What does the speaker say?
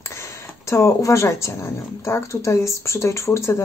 To uważajcie na nią, tak? Tutaj jest przy tej czwórce.